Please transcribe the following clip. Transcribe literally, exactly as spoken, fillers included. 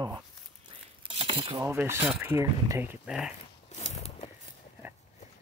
Oh, pick all this up here and take it back.